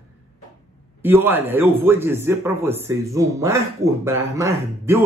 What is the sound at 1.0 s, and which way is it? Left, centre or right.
Speech, centre.